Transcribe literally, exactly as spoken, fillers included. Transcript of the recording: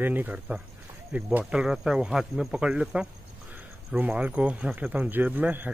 नहीं करता। एक बॉटल रहता है वो हाथ में पकड़ लेता हूँ, रुमाल को रख लेता हूँ जेब में।